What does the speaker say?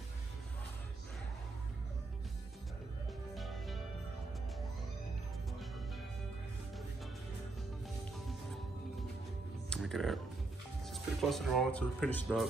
Look at that. It's pretty close to the wall, so it's pretty snug.